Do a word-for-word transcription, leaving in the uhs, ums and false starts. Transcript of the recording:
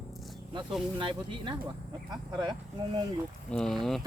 มาส่งนายโพธินะวะอะอะไรอะงงๆอยู่ อืม